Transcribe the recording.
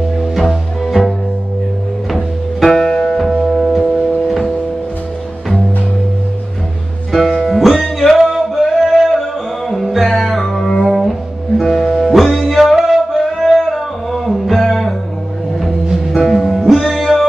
When you're burden down, when you're burden down, when you're